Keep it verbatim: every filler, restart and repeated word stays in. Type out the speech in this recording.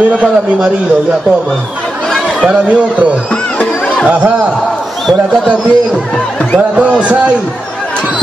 Primero para mi marido, ya toma. Para mi otro. Ajá. Por acá también. Para todos hay.